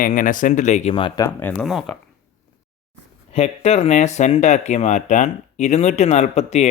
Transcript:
എങ്ങനെ സെൻറ്റിലേക്ക് മാറ്റാം എന്ന് നോക്കാം. ഹെക്ടറിനെ സെൻറ്റാക്കി മാറ്റാൻ 247.